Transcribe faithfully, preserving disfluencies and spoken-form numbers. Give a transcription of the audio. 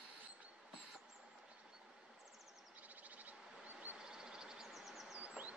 (no speech)